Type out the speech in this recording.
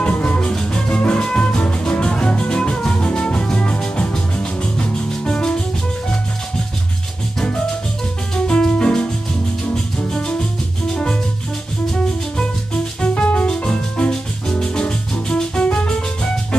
(no speech)